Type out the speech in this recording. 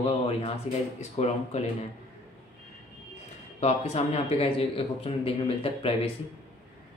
और यहाँ से guys scroll down कर लेना है। तो आपके सामने यहाँ पे गाइस एक ऑप्शन देखने को मिलता है प्राइवेसी।